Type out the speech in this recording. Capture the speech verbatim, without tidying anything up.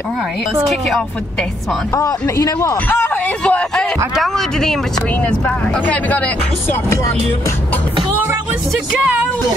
All right, let's kick it off with this one. Oh, no, you know what? Oh, it's working! I've downloaded the Inbetweeners back. Okay, we got it. What's up, you out here? Four hours to go!